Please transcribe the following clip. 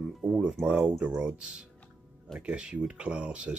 All of my older rods, I guess you would class as